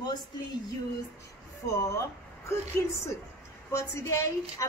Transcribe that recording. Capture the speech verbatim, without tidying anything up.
Mostly used for cooking soup. But today I'm